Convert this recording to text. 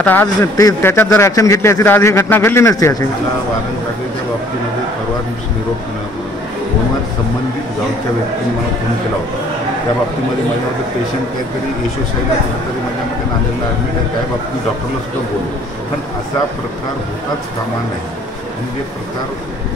आता आज ते त्याच्यात जर ॲक्शन घेतली असती तर आज ही घटना घडली नसती अशी. मला वारंग टाकळीच्या बाबतीमध्ये परवा दिवशी निरोप फोनवर संबंधित गावच्या व्यक्तीने मला फोन केला होता. त्या बाबतीमध्ये माझ्या मते पेशंट काहीतरी यशोशाहीला कुठेतरी माझ्या मते नांदेडला ॲडमिट आहे. त्या बाबतीत डॉक्टरला सुद्धा बोललो, पण असा प्रकार होताच कामा नाही आणि जे प्रकार.